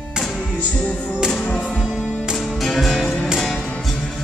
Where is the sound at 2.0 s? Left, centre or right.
Centre.